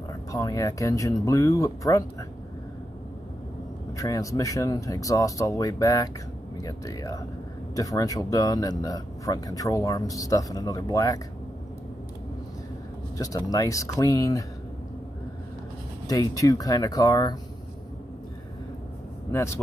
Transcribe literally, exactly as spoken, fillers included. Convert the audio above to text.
Our Pontiac engine blue up front. The transmission, exhaust all the way back. We got the uh, differential done and the front control arms and stuff in another black. Just a nice, clean day two kind of car. And that's what